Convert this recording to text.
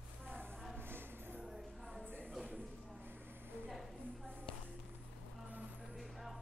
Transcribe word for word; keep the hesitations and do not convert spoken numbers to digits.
Open.